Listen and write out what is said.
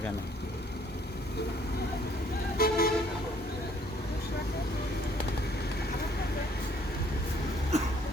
এখানে।